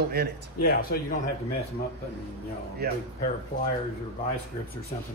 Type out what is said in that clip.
In it. Yeah, so you don't have to mess them up putting, you know, a big pair of pliers or vice grips or something.